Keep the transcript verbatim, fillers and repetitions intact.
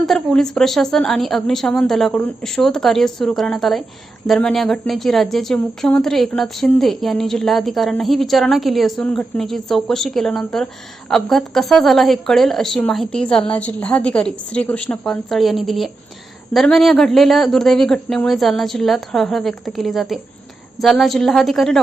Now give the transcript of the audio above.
नंतर पोलीस प्रशासन आणि अग्निशमन दलाकडून शोध कार्य सुरू करण्यात आलंय. दरम्यान या घटनेची राज्याचे मुख्यमंत्री एकनाथ शिंदे यांनी जिल्हाधिकाऱ्यांनाही विचारणा केली असून घटनेची चौकशी केल्यानंतर अपघात कसा झाला हे कळेल, अशी माहिती जालना जिल्हाधिकारी श्रीकृष्ण पांचाळ यांनी दिली आहे. दरम्यान या घडलेल्या दुर्दैवी घटनेमुळे जालना जिल्ह्यात हळहळ व्यक्त केली जाते. जालना जिल्हाधिकारी डॉ.